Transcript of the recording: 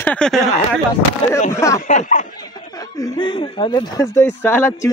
अरे दोस्तों इस साला।